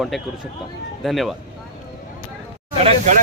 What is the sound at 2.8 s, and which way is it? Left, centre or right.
Speech, right.